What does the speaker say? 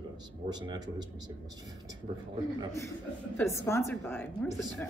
Us. Morrison Natural History Museum, West Denver, Colorado. But it's sponsored by Morrison.